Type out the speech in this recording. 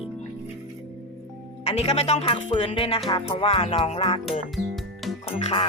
อันนี้ก็ไม่ต้องพักฟื้นด้วยนะคะ เพราะว่าน้องรากเดิน ค่อนข้าง